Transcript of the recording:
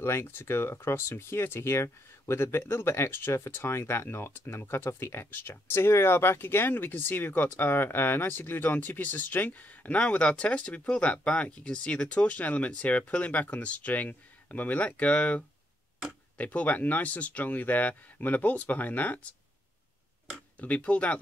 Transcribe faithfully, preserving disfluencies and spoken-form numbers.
Length to go across from here to here, with a bit, little bit extra for tying that knot, and then we'll cut off the extra. So here we are back again. We can see we've got our uh, nicely glued on two pieces of string, and now with our test, if we pull that back, you can see the torsion elements here are pulling back on the string, and when we let go, they pull back nice and strongly there, and when the bolt's behind that, it'll be pulled out.